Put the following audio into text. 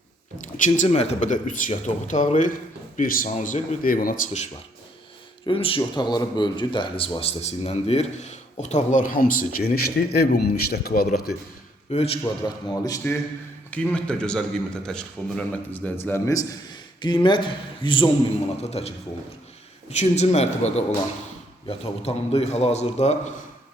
İkinci mərtəbədə 3 yataq otağı, bir sanuzel, bir də eyvana çıxış var. Gördüyünüz kimi otaqlara bölgü dəhliz vasitəsiləndir. Otaqlar hamısı genişdir. Ev ümumilikdə kvadratı böyük kvadrat malikdir. Qiymət də gözəl qiymətə təklif olunur, hörmətli izləyicilərimiz. Qiymət 110 min manata təklif olunur. İkinci mərtəbədə olan yataq otağındayıq hal-hazırda.